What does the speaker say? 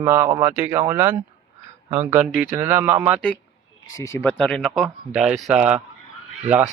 Mga kamatik ang ulan. Hanggang dito na lang mga kamatik. Sisibat na rin ako dahil sa lakas.